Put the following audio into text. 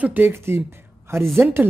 To take the horizontal.